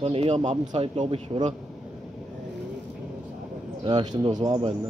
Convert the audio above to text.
Dann eher am Abendzeit, glaube ich, oder? Ja, stimmt auch so arbeiten, ne?